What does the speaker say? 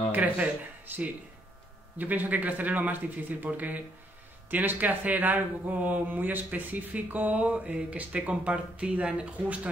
Crecer, sí. Yo pienso que crecer es lo más difícil porque tienes que hacer algo muy específico, que esté compartida justo.